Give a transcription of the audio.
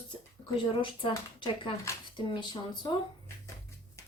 Koziorożca czeka w tym miesiącu?